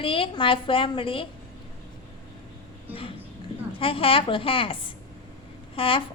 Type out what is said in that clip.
My family ใช้ have หรือ has? Have.